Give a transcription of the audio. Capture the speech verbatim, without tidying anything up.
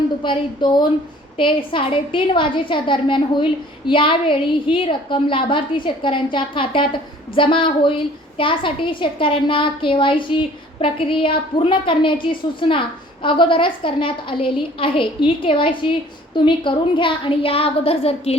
दुपारी दोन ते साडेतीन वाजेच्या दरम्यान होईल. यावेळी ही रक्कम लाभार्थी शेतकऱ्यांच्या खात्यात जमा होईल. त्यासाठी शेतकऱ्यांना के वाय सी प्रक्रिया पूर्ण करण्याची सूचना अगोदरच करण्यात आलेली आहे. ई के वाय सी तुम्ही करून घ्या आणि या अगोदर जर केली.